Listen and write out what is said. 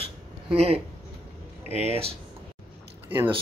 Ass. In the